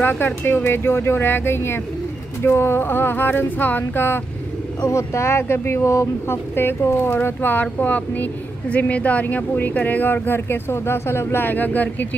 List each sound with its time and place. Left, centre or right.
0.0 s speech: left
4.8 s speech: left